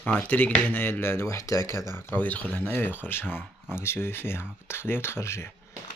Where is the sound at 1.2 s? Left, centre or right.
Left.